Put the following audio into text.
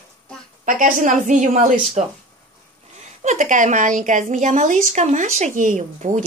Да. Покажи нам змею-малышку. Вот такая маленькая змея-малышка, Маша ею будет.